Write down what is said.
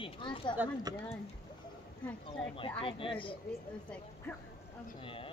I thought I'm done. Oh my I heard it. It was like. Yeah.